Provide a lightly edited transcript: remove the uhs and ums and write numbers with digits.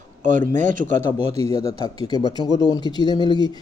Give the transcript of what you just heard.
और मैं चुका था बहुत ही ज़्यादा थक, क्योंकि बच्चों को तो उनकी चीज़ें मिल गई।